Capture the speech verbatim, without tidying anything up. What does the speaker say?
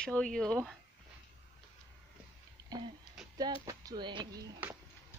Show you uh, that way.